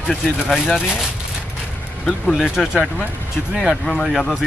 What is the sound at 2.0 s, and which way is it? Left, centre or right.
Speech, centre.